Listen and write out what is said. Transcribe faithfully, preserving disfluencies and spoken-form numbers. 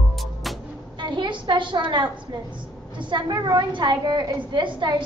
And here's special announcements. December Roaring Tiger is this Thursday.